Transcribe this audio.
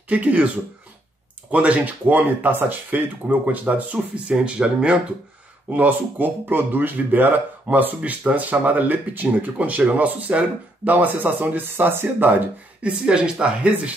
O que que é isso? Quando a gente come e está satisfeito, comeu quantidade suficiente de alimento, o nosso corpo produz, libera uma substância chamada leptina, que quando chega no nosso cérebro dá uma sensação de saciedade. E se a gente está